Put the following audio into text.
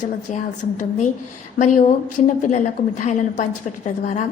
చేయాల్సి ఉంటుంది. మరియు చిన్నపిల్లలకు మిఠాయిలను పంచిపెట్టడం ద్వారా.